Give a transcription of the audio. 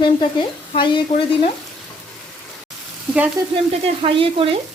ফ্লেমটাকে হাইয়ে করে দিলাম। গ্যাসের ফ্লেমটাকে হাইয়ে করে।